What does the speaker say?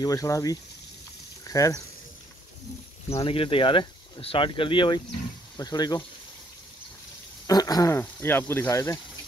ये बछड़ा भी खैर नहाने के लिए तैयार है, स्टार्ट कर दिया भाई बछड़े को। ये आपको दिखाए थे।